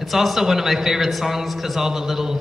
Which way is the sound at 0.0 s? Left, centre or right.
Centre.